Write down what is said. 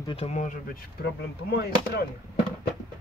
To może być problem po mojej stronie.